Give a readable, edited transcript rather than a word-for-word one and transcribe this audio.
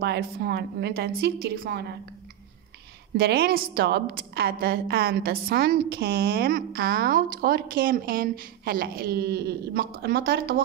Phone، إنه أنت نسيت تليفونك. The rain stopped and the sun came out or came in. هلا المطر.